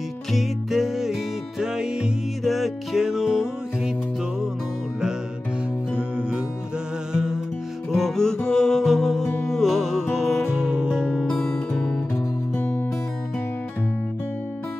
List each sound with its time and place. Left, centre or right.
0.3 s music: centre
2.4 s music: centre
5.9 s music: right
7.9 s music: centre
8.8 s music: centre
10.6 s music: centre
11.2 s music: centre
12.5 s music: left